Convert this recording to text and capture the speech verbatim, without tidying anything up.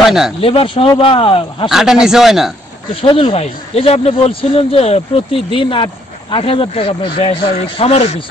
হয় না, লেবার সহ বা আটের নিচে হয় না। তো সজল ভাই, এই যে আপনি বলছিলেন যে প্রতিদিন আট আট হাজার টাকা আপনার ব্যয় হয় এই খামারের পিছনে।